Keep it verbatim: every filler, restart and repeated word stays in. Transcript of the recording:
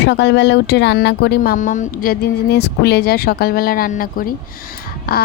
সকালবেলা উঠে রান্না করি, মাম্মাম যেদিন যেদিন স্কুলে যায় সকালবেলা রান্না করি।